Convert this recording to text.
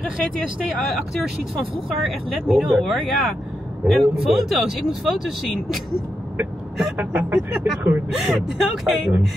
GTST-acteurs ziet van vroeger, echt let me know hoor. Ja. En foto's, ik moet foto's zien. Is goed, is goed. Oké.